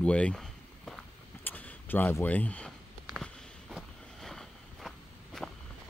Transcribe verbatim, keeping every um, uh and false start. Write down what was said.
Way, driveway.